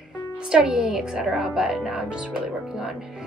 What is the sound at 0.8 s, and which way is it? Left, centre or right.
Speech, centre.